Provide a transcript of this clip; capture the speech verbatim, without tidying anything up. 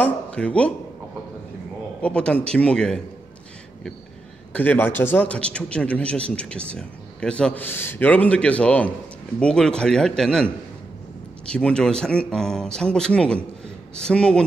그리고 뻣뻣한 뒷목. 뻣뻣한 뒷목에 그대에 맞춰서 같이 촉진을 좀 해주셨으면 좋겠어요. 그래서 여러분들께서 목을 관리할 때는 기본적으로 상, 어, 상부 승모근, 승모근.